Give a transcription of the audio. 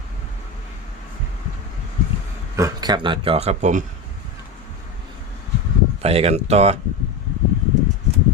อ่ะแคปหน้าจอครับผม ไปกันต่อ